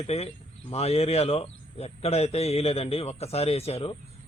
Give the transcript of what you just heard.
అయితే మా ఏరియాలో ఎక్కడైతే వేయలేదండి, ఒక్కసారి వేశారు.